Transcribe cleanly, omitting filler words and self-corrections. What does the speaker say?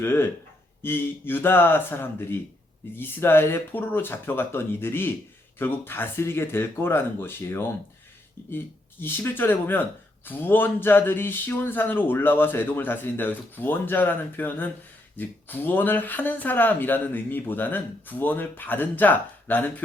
이 유다 사람들이, 이스라엘의 포로로 잡혀갔던 이들이 결국 다스리게 될 거라는 것이에요. 이 21절에 보면 구원자들이 시온산으로 올라와서 에돔을 다스린다. 여기서 구원자라는 표현은 이제 구원을 하는 사람이라는 의미보다는 구원을 받은 자라는